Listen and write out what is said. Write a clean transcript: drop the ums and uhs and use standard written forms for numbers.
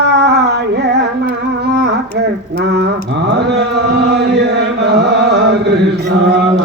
Krishna Narayana Krishna.